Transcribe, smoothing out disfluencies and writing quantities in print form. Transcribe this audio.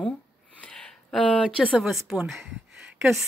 Ce să vă spun? Că